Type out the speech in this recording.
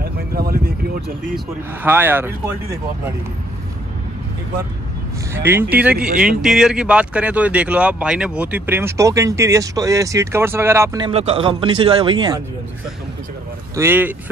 महिंद्रा वाले देख रही हो और जल्दी इसको रिमूव। हाँ यार, बिल्ड क्वालिटी देखो आप गाड़ी की एक बार। इंटीरियर की बात करें तो ये देख लो आप, भाई ने बहुत ही प्रेम stock interior, ये सीट कवर्स वगैरह आपने मतलब कंपनी से जो है वही है। हाँ जी, हाँ जी सर, कंपनी से करवा रहे हैं। तो ये।